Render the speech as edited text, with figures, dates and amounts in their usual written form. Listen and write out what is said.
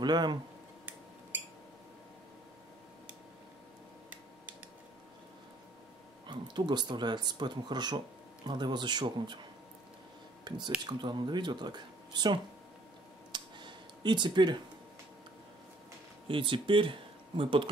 Вставляем. Туго вставляется, поэтому хорошо надо его защелкнуть. Пинцетиком туда надавить вот так. Все. И теперь мы подключаем.